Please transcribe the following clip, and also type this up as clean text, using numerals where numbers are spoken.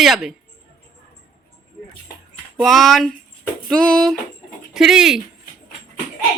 যাবে। 1 2 3।